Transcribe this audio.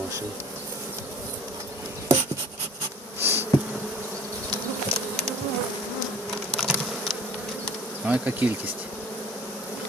Ну, яка кількість.